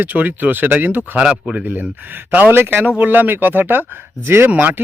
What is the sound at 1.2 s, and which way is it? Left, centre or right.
Speech, centre.